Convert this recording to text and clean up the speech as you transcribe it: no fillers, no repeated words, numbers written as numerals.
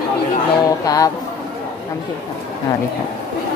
โลครับ ทำจริงครับสวัสดีครับ